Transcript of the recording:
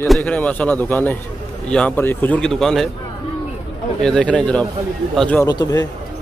ये देख रहे हैं माशाल्लाह दुकानें, यहाँ पर ये खजूर की दुकान है। ये देख रहे हैं जनाब अजवा रुतब है।